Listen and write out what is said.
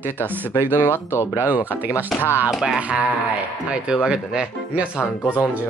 出た滑り止めマットブラウンを買ってきました。バイ。はい、というわけでね、皆さんご存知の